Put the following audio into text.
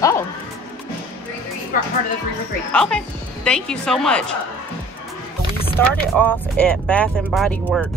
Oh. 3 3. Part of the 3 for 3. Okay. Thank you so much. We started off at Bath and Body Works.